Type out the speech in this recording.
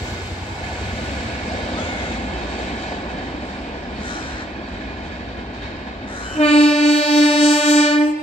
(no speech)